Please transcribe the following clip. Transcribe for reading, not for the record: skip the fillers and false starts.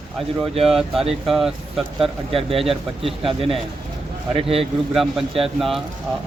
આજરોજ તારીખ 17/11/2025ના દિને અરેઠી ગ્રુપ ગ્રામ પંચાયતના.